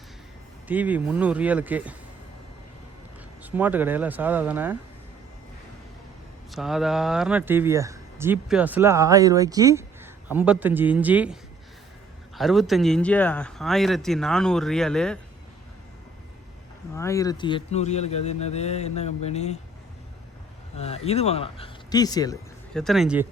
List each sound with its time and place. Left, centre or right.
0.7 s speech: centre
3.4 s speech: centre
6.5 s speech: centre
12.4 s speech: centre
16.9 s speech: centre
20.7 s speech: left
22.7 s speech: centre